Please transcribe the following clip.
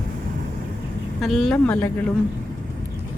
നല്ല മലകളും.